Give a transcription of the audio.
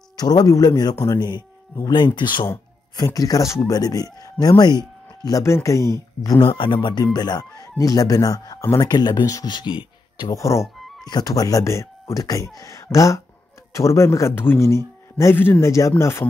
Cɛkɔrɔba bɛ wula min yɛrɛ kɔnɔ nin ye, nin wula in tɛ sɔn fɛn kirikara sugu bɛɛ de bɛ yen. Nka i m'a ye, labɛn ka ɲi buna adamaden bɛɛ la. Ni labɛnna, a mana kɛ labɛn sugu sugu ye, cɛbakɔrɔ, i ka to ka labɛn, o de ka ɲi. Nka cɛkɔrɔba in bɛ ka dugu ɲini. N'a ye video lajɛ, a bɛna faamu.